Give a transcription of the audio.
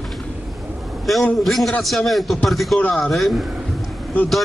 E un ringraziamento particolare lo.